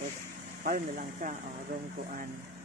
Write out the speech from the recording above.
Follow na lang ka, oh, room kuan.